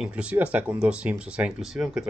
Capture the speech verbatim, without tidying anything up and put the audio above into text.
Inclusive hasta con dos SIMs, o sea, inclusive aunque